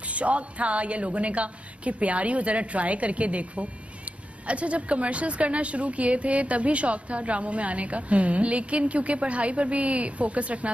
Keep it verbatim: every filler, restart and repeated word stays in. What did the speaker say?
शौक था या लोगों ने कहा कि प्यारी हो, जरा ट्राई करके देखो? अच्छा, जब कमर्शियल्स करना शुरू किए थे तभी शौक था ड्रामों में आने का, लेकिन क्योंकि पढ़ाई पर भी फोकस रखना।